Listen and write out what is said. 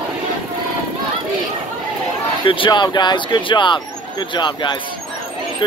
Good job, guys. Good job. Good job, guys. Good.